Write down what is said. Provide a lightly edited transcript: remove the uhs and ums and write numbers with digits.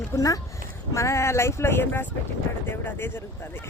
అనుకున్నా మన లైఫ్లో ఏం రాసి పెట్టింటాడో దేవుడు అదే జరుగుతుంది.